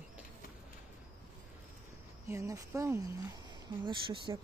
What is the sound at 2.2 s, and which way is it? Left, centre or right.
Speech, centre.